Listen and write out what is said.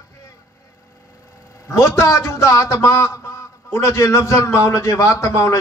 محتاج هوندا ها ته مان ان جي لفظن مان، ان جي وات مان، ان.